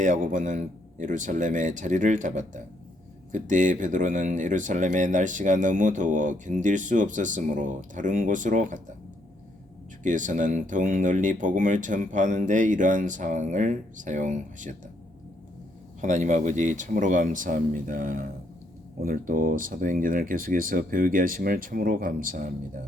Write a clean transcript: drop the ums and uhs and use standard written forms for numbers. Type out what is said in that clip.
야고보는 예루살렘에 자리를 잡았다. 그때 베드로는 예루살렘의 날씨가 너무 더워 견딜 수 없었으므로 다른 곳으로 갔다. 주께서는 더욱 널리 복음을 전파하는 데 이러한 상황을 사용하셨다. 하나님 아버지, 참으로 감사합니다. 오늘 또 사도행전을 계속해서 배우게 하심을 참으로 감사합니다.